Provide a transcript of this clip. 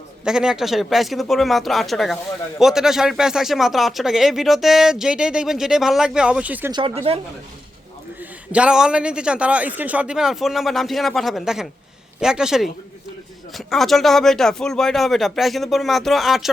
দেখেন এই একটা শাড়ি প্রাইস কিন্তু পড়বে মাত্র 800 টাকা। প্রত্যেকটা শাড়ির প্রাইস থাকছে মাত্র 800 টাকা। এই ভিডিওতে যেটাই দেখবেন, যেটাই ভালো লাগবে অবশ্যই স্ক্রিনশট দিবেন। যারা অনলাইন নিতে চান তারা স্ক্রিনশট দিবেন আর ফোন নাম্বার, নাম, ঠিকানা পাঠাবেন। দেখেন এই একটা শাড়ি, আঁচলটা হবে এটা, ফুল বডিটা হবে এটা। প্রাইস কিন্তু পড়বে মাত্র 800।